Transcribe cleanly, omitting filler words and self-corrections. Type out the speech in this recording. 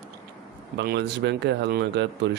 বাংলাদেশ ব্যাংকের হালনাগাদ।